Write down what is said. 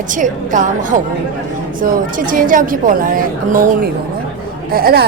အချစ်ကားမဟုတ်ဘူးဆိုချစ်ခြင်းကြောင့်ဖြစ်ပေါ်လာတဲ့အမုန်းတွေပေါ့နော်။အဲ့ဒါ။